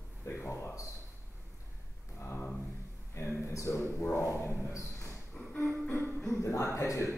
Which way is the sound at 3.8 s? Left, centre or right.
Left.